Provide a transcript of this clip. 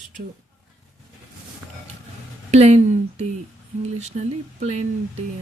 Plenty, ಇಂಗ್ಲೀಷ್ನಲ್ಲಿ plenty.